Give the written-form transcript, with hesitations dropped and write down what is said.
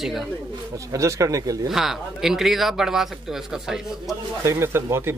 Adjust करने के लिए ना? हाँ, इंक्रीज आप बढ़वा सकते हो इसका साइज। सही में सर बहुत ही।